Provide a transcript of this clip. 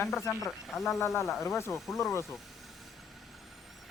Centre centre. അല്ല അല്ല അല്ല അല്ല, റിവേഴ്സ് പോ, ഫുള്ള് റിവേഴ്സ് പോ.